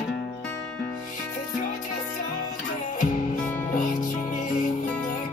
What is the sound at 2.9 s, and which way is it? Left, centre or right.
Music, left.